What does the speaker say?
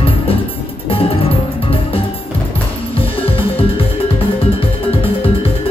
(no speech)